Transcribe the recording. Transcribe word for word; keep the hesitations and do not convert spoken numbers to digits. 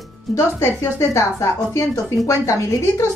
Dos tercios de taza o ciento cincuenta mililitros.